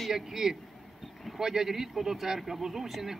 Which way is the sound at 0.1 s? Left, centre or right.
Centre.